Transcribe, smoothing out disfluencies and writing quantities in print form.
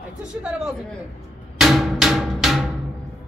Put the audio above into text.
تو چی داره بازی؟